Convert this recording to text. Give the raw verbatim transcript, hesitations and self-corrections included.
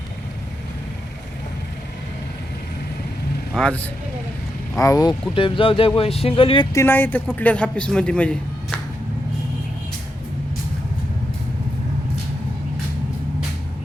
आज अहो कुठे जाऊ द्या, सिंगल व्यक्ती नाही तर कुठल्याच ऑफिसमध्ये म्हणजे.